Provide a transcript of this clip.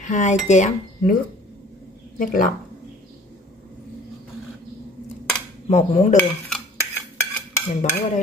2 chén nước nước lọc, 1 muỗng đường, mình bỏ qua đây.